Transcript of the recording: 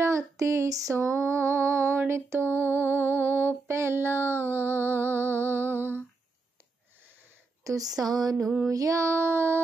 राती सौण तो पहलां तुसानू याद।